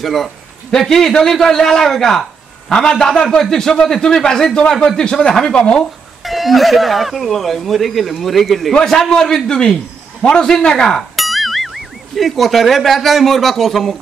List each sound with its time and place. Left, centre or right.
0.0 s a man's voice: centre
2.7 s a man's voice: centre
5.8 s speech: centre
8.7 s a man's voice: centre
11.1 s speech: centre